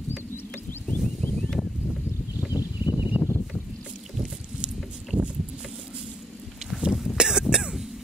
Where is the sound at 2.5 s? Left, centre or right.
Right.